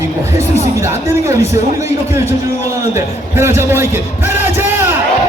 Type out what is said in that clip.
할 수 있습니다. 안 되는 게 어디 있어요? 우리가 이렇게 열심히 응원하는데 페라자 모하이케 페라자!